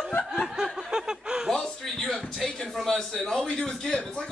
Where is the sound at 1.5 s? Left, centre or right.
Centre.